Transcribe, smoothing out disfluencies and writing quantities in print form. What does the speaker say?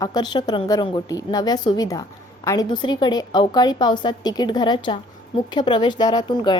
आकर्षक रंगरंगोटी, नव्या सुविधा आणि दुसरीकडे अवकाळी पावसात तिकीटघराच्या मुख्य प्रवेशद्वारातून.